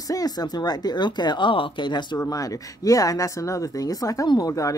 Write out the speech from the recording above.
Saying something right there. Okay. Oh, okay. That's the reminder. Yeah, and that's another thing. It's like I'm more guarded.